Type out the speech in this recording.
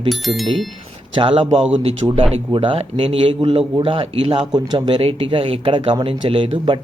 కనిపిస్తుంది. చాలా బాగుంది చూడడానికి కూడా. నేను ఏ గుళ్ళో కూడా ఇలా కొంచెం వెరైటీగా ఎక్కడ గమనించలేదు. బట్.